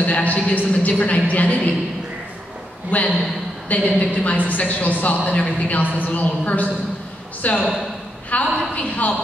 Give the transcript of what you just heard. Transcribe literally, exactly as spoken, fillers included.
It actually gives them a different identity when they've been victimized of sexual assault and everything else as an older person. So how can we help?